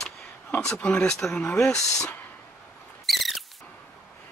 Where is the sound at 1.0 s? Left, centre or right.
Centre.